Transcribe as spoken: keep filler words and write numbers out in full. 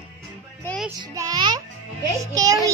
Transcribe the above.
There's the scary.